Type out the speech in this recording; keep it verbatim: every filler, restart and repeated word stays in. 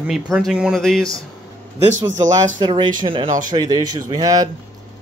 Me printing one of these. This was the last iteration, and I'll show you the issues we had.